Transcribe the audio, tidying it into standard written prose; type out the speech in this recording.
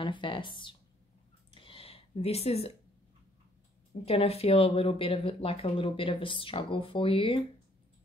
Manifest. This is gonna feel a little bit of like a little bit of a struggle for you.